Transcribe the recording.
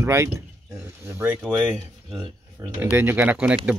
Right? The breakaway for the. And then you're gonna connect the